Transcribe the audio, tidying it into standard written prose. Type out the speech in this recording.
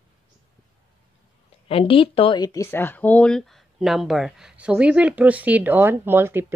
And dito, it is a whole number. So, we will proceed on multiplying.